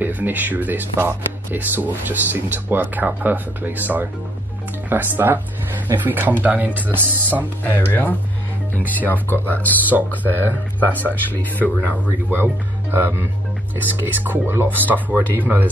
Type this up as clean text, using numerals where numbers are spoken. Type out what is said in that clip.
Bit of an issue with this, but it sort of just seemed to work out perfectly, so that's that. And if we come down into the sump area, you can see I've got that sock there. That's actually filtering out really well. It's caught a lot of stuff already, even though there's